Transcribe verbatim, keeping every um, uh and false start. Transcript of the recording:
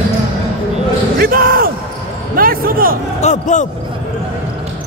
Rebound! Nice over! Above.